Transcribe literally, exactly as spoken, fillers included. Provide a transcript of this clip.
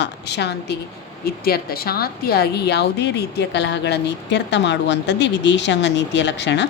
ಶಾಂತಿ ಇತ್ಯರ್ಥ, ಶಾಂತಿಯಾಗಿ ಯಾವುದೇ ರೀತಿಯ ಕಲಹಗಳನ್ನು ಇತ್ಯರ್ಥ ಮಾಡುವಂಥದ್ದೇ ವಿದೇಶಾಂಗ ನೀತಿಯ ಲಕ್ಷಣ.